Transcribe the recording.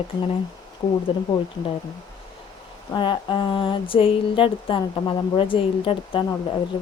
ഇങ്ങനെ കൂടുതലും പോയിട്ടുണ്ടായിരുന്നത്. ജയിലിന്റെ അടുത്താണ് കേട്ടോ, മലമ്പുഴ ജയിലിന്റെ അടുത്താണ് അവരുടെ.